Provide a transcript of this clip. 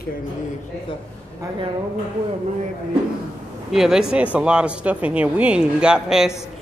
Came here. She said, I got overwhelmed. I had to leave. Yeah, they say it's a lot of stuff in here. We ain't even got past.